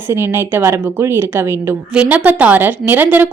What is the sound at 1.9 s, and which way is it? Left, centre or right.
A woman's voice, centre.